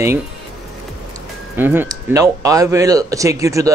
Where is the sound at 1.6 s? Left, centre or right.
Centre.